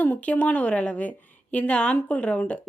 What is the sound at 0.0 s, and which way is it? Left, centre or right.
A woman's voice, left.